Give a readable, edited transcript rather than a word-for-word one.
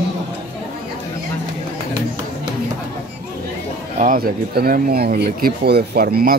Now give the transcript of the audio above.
Ah, sí, aquí tenemos el equipo de farmacia.